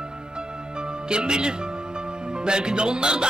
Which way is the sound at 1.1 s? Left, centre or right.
Right.